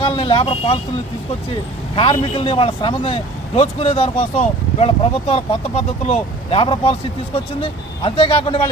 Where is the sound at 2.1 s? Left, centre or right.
Left.